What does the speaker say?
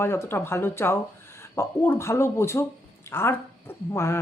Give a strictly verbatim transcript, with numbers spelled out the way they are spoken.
যতটা ভালো চাও বা ওর ভালো বোঝো, আর।